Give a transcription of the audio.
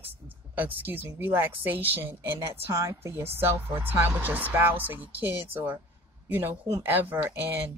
relaxation and that time for yourself or time with your spouse or your kids or, you know, whomever. And